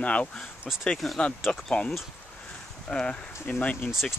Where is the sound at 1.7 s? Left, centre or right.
Left.